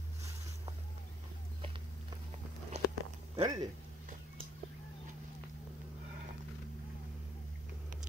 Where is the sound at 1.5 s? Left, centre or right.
Right.